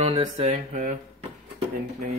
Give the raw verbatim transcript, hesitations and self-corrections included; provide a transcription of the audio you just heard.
On this thing, uh, and